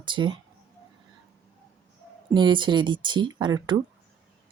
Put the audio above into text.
হচ্ছে নেড়ে ছেড়ে দিচ্ছি আর একটু।